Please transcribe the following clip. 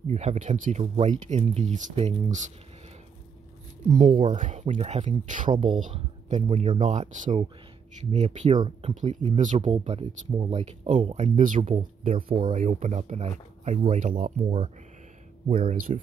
You have a tendency to write in these things more when you're having trouble than when you're not. So she may appear completely miserable, but it's more like, oh, I'm miserable, therefore I open up and I write a lot more. Whereas if